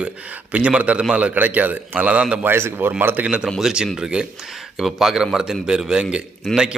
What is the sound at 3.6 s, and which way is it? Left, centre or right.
Speech, centre.